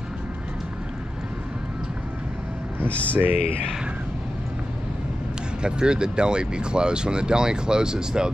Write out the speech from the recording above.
Let's see. I feared the deli be closed. When the deli closes, though,